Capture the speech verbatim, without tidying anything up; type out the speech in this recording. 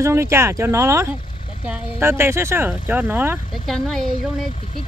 Trong đi cha cho nó nó tao tê sơ sơ cho nó. Cha nó trong đây.